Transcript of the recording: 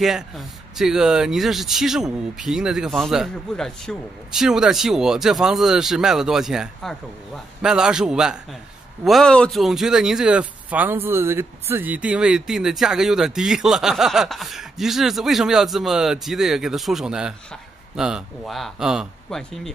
天，这个你这是75平的这个房子， 75.75。 75.75，这房子是卖了多少钱？ 25万。卖了25万。我总觉得您这个房子这个自己定位定的价格有点低了，你是为什么要这么急的给他出手呢？嗨，我啊，冠心病。